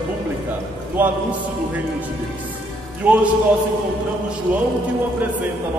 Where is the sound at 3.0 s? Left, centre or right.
Centre.